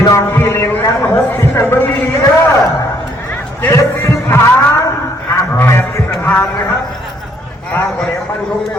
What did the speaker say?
น้องที่เล่นกัน 60 กันเบิ่งดีๆ เด้อ 70 ผ่าน อ่ะ 80 ผ่านนะครับ ทางแหลมบ้านทุ่งนะ